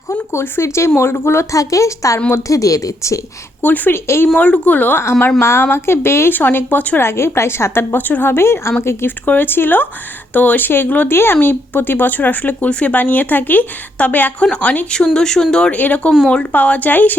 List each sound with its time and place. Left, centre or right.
0.1 s a woman's voice: left
1.5 s a woman's voice: left
3.6 s speech: left
3.9 s a woman's voice: left
4.4 s speech: left
5.4 s a woman's voice: left
7.0 s a woman's voice: left
9.0 s speech: left
11.1 s speech: left
14.9 s speech: centre
15.7 s speech: left